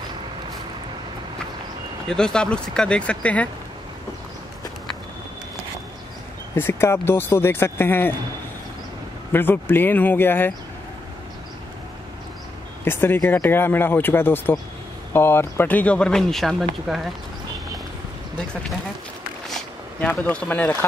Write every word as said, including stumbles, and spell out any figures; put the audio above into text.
ये दोस्तों आप लोग सिक्का देख सकते हैं, ये सिक्का आप दोस्तों देख सकते हैं बिल्कुल प्लेन हो गया है, इस तरीके का टेढ़ा मेढ़ा हो चुका है दोस्तों, और पटरी के ऊपर भी निशान बन चुका है, देख सकते हैं। यहाँ पे दोस्तों मैंने रखा।